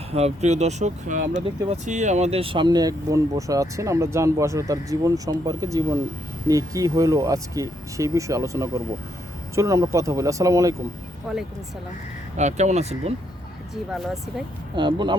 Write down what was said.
প্রিয় দর্শক, আমরা দেখতে পাচ্ছি আমাদের সামনে এক বোন বসে আছেন। আমরা জানবো আসলে তার জীবন সম্পর্কে, জীবন নিয়ে কি হলো আজকে সেই বিষয়ে আলোচনা করব। চলুন আমরা কথা বলি। আসসালামু আলাইকুম। ওয়ালাইকুম আসসালাম। কেমন আছেন বোন? জি ভালো আছি ভাই। বোন।